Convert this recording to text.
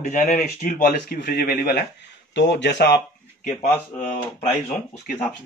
Designer steel polish की भी fridge available है, तो जैसा आपके पास प्राइस हो उसके हिसाब से।